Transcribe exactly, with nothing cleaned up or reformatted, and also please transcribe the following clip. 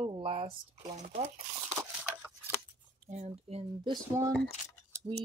Last blind box. And in this one, we